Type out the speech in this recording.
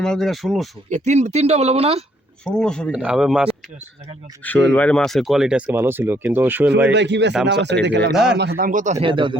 মাছ দিকে 1600। তিনটা বলবো না। 1600 বিঘা। আমি মাছ সোহেল ভাইয়ের মাছের কোয়ালিটি আজকে ভালো ছিল, কিন্তু সোহেল ভাই কি বেচে দাম মাছের দাম কত আছে দাও।